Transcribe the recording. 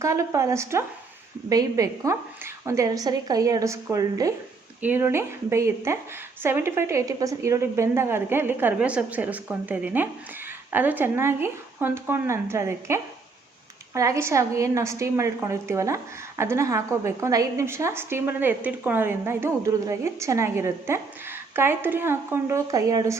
ಮುಕ್ಕಾಲು ಪಾಲಷ್ಟು ಬೇಯಬೇಕು. ಒಂದೆರಡು ಸರಿ ಕೈ ಆಡಿಸ್ಕೊಳ್ಳಿ, ಈರುಳ್ಳಿ ಬೇಯುತ್ತೆ. 75 to 80% ಈರುಳ್ಳಿ ಬೆಂದಾಗ ಅದಕ್ಕೆ ಅಲ್ಲಿ ಕರಿಬೇವು ಸೊಪ್ಪು ಸೇರಿಸ್ಕೊತಾ ಇದ್ದೀನಿ. ಅದು ಚೆನ್ನಾಗಿ ಹೊಂದ್ಕೊಂಡ ನಂತರ ಅದಕ್ಕೆ ರಾಗಿ ಶಾವಿಗೆ ಏನು ನಾವು ಸ್ಟೀಮ್ ಮಾಡಿ ಇಟ್ಕೊಂಡಿರ್ತೀವಲ್ಲ, ಅದನ್ನು ಹಾಕೋಬೇಕು. ಒಂದು 5 ನಿಮಿಷ ಸ್ಟೀಮರಿಂದ ಎತ್ತಿಟ್ಕೊಳೋದ್ರಿಂದ ಇದು ಉದುರುದ್ರಾಗಿ ಚೆನ್ನಾಗಿರುತ್ತೆ. ಕಾಯಿ ತುರಿ ಹಾಕ್ಕೊಂಡು ಕೈ ಆಡಿಸ್.